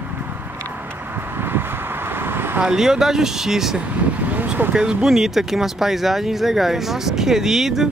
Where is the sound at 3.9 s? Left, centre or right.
Right.